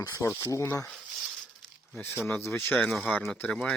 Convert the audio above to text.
Сорт Луна. Ось надзвичайно гарно тримає.